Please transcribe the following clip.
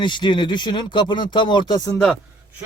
Genişliğini düşünün. Kapının tam ortasında. Şu